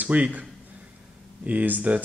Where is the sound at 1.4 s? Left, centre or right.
Right.